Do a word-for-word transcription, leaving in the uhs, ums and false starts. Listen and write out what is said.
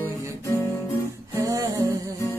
यकीन है।